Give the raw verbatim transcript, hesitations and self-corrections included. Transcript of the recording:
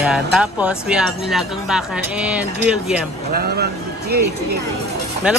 Ayan. Tapos, we have nilagang baka and grilled yempo. Wala naman. Sige, sige. Meron.